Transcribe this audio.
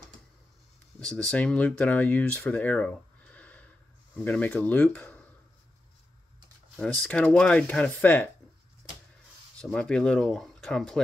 This is the same loop that I used for the arrow. I'm going to make a loop. Now this is kind of wide, kind of fat, so it might be a little complex.